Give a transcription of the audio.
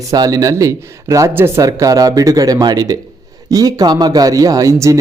ಸಾಲಿನಲ್ಲಿ ರಾಜ್ಯ ಸರ್ಕಾರ ಬಿಡುಗಡೆ ಮಾಡಿದೆ. ಈ ಕಾಮಗಾರಿಯ ಇಂಜಿನಿಯರ್.